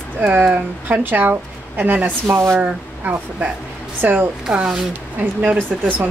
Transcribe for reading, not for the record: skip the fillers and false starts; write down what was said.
punch out and then a smaller alphabet. So I noticed that this one